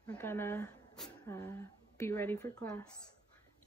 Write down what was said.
We're gonna be ready for class.